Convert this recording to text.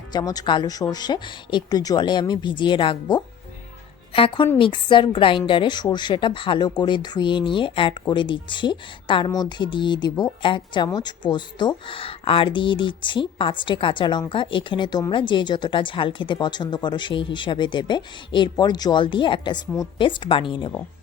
চামচ কালো সর্ষে একটু জলে আমি ভিজিয়ে রাখবো। এখন মিক্সার গ্রাইন্ডারে সর্ষেটা ভালো করে ধুয়ে নিয়ে অ্যাড করে দিচ্ছি। তার মধ্যে দিয়ে দিব 1 চামচ পোস্ত আর দিয়ে দিচ্ছি 5টে কাঁচা লঙ্কা। এখানে তোমরা যে যতটা ঝাল খেতে পছন্দ করো সেই হিসাবে দেবে। এরপর জল দিয়ে একটা স্মুথ পেস্ট বানিয়ে নেব।